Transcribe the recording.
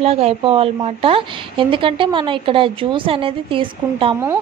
లాగా అయిపోవాలన్నమాట. ఎందుకంటే మనం ఇక్కడ జ్యూస్ అనేది తీసుకుంటాము.